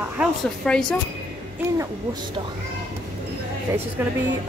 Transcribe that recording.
House of Fraser in Worcester. This is going to be